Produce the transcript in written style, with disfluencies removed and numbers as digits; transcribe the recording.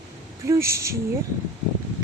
Плющі.